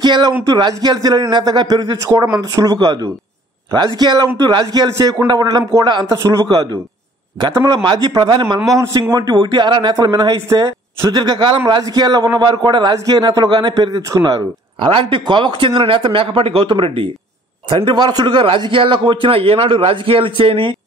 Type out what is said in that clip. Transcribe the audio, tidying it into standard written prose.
రాజకీయాల్లో ఉంటూ రాజకీయాలు తెలియని నేతగా పేరు తెచ్చుకోవడం అంత సులువు కాదు. రాజకీయాల్లో ఉంటూ రాజకీయాలు చేయకుండా ఉండడం కూడా అంత సులువు కాదు. గతంలో మాజీ ప్రధాని మన్మోహన్ సింగ్ వంటి ఒకటి అరా నేతలు మినహాయిస్తే సుదీర్ఘకాలం రాజకీయాల్లో ఉన్నవారు కూడా రాజకీయ నేతలుగానే పేరు తెచ్చుకున్నారు. అలాంటి కోవకు చెందిన నేత మేకపాటి గౌతమ్ రెడ్డి. తండ్రి వారసుడిగా రాజకీయాల్లోకి వచ్చిన ఏనాడు రాజకీయాలు చేయని,